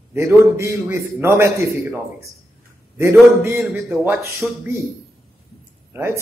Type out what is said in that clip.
They don't deal with normative economics. They don't deal with the what should be. Right?